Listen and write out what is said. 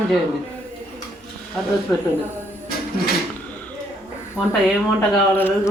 చేయండి, అడ్రస్ పెట్టండి. వంట ఏం వంట కావాలనేది.